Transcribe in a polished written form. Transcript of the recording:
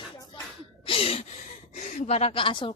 Para kang aso.